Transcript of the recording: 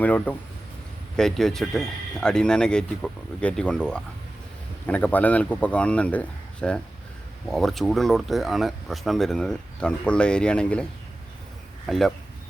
റൂമിലോട്ടും കയറ്റി വെച്ചിട്ട് അടിയിൽ നിന്ന് തന്നെ കയറ്റി കൊണ്ടുപോവുക. അങ്ങനെയൊക്കെ പല നിലക്കും ഇപ്പോൾ കാണുന്നുണ്ട്. പക്ഷേ ഓവർ ചൂടുള്ളിടത്ത് ആണ് പ്രശ്നം വരുന്നത്. തണുപ്പുള്ള ഏരിയ ആണെങ്കിൽ നല്ല.